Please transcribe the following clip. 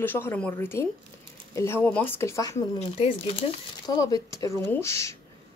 شهر مرتين، اللي هو ماسك الفحم الممتاز جدا. طلبت الرموش.